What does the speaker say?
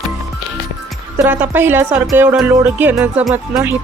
तर आता पहिल्यासारखं एवढं लोड घेणं जमत नाही.